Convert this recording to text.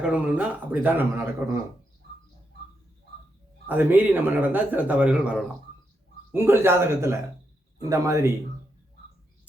நடக்கணும்னா அப்படி தான் நம்ம நடக்கணும். அதை மீறி நம்ம நடந்தால் சில தவறுகள் வரலாம். உங்கள் ஜாதகத்தில் இந்த மாதிரி.